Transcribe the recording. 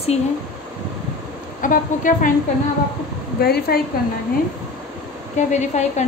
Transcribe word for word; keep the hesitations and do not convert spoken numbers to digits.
सी है। अब आपको क्या फाइंड करना है, अब आपको वेरीफाई करना है। क्या वेरीफाई करना?